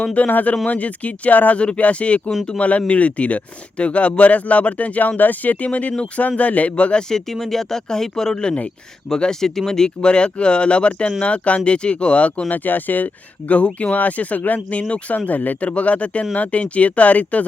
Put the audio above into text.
2-2 हजार म्हणजेच की 4000 रुपये असे एकूण तुम्हाला मिळतील. तर का बऱ्याच लाभार्थ्यांच्या औंधा शेतीमध्ये नुकसान झाले आहे. बघा, शेतीमध्ये आता काही परवडलं नाही. बघा, शेतीमध्ये बऱ्याच लाभार्थ्यांना कांद्याचे किंवा कोणाचे असे गहू किंवा असे सगळ्यांनी नुकसान झाले आहे. तर बघा, आता त्यांना त्यांची तारीख तर.